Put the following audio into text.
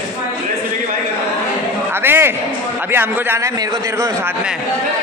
अबे अभी हमको जाना है, मेरे को तेरे को साथ में।